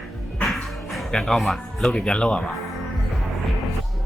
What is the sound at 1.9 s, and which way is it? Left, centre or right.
Speech, centre.